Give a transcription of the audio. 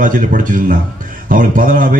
காலேஜில் படிச்சுட்டு இருந்தான். அவனுக்கு 16.